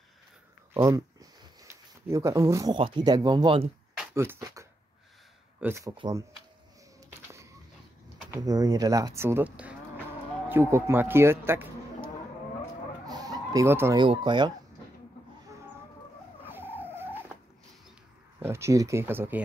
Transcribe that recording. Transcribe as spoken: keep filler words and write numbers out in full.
A, jó, rohadt hideg van, van öt fok. öt fok van. Mennyire látszódott. Tyúkok már kijöttek. Még ott van a jó kaja. A csirkék azok ilyen.